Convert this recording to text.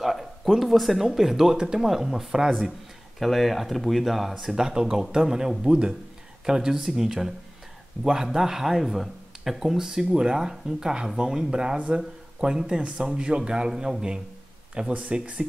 Quando você não perdoa, tem uma frase que ela é atribuída a Siddhartha Gautama, né, o Buda, que ela diz o seguinte, olha: guardar raiva é como segurar um carvão em brasa com a intenção de jogá-lo em alguém. É você que se